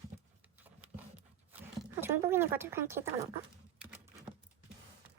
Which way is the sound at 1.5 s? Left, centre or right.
Centre.